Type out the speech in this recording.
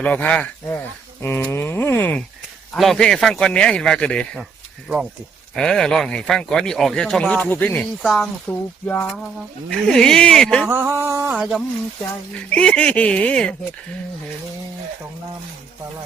รอผ้า เออ ลองเพลงให้ฟังก่อนเนี้ยเห็นว่าก็เลย ลองสิ เออลองให้ฟังก่อนนี่ออกจากช่อง YouTube ด้วยนี่ สร้างสูบยา เฮ้ย มายำใจ เฮ็ดให้แน่ต้องน้ำตาไหล